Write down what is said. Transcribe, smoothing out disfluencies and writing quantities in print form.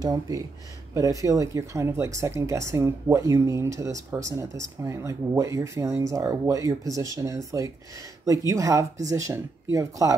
Don't be. But I feel like you're kind of like second guessing what you mean to this person at this point, like what your feelings are, what your position is. Like you have position, you have clout.